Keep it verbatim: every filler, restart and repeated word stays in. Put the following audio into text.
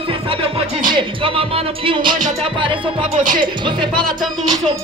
Você sabe, eu vou dizer. Calma, mano, que um anjo até apareceu pra você. Você fala tanto o seu.